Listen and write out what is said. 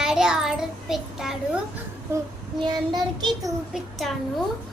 Daddy order పెట్టాడు, మీ అందరికీ చూపిస్తాను.